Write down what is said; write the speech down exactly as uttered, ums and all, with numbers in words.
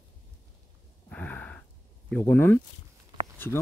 아, 요거는 지금.